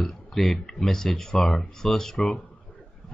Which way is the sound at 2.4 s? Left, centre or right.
Left.